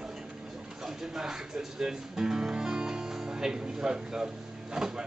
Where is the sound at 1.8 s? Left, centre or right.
Centre.